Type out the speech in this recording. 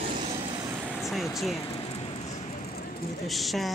再见，你的山。